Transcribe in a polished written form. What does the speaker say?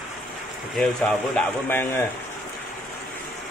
Thịt heo xào với đậu với măng nha.